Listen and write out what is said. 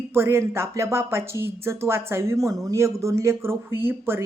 पर्यंत आपल्या बापाची इज्जत वाचावी म्हणून एक दोन लेकरं होईपर्यंत.